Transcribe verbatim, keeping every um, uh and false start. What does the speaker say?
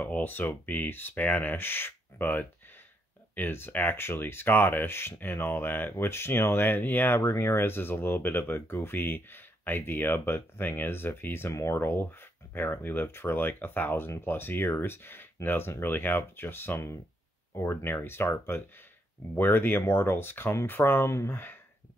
Also be Spanish, but is actually Scottish and all that, which, you know, that, yeah, Ramirez is a little bit of a goofy idea, but the thing is, if he's immortal, apparently lived for like a thousand plus years, and doesn't really have just some ordinary start, but where the immortals come from,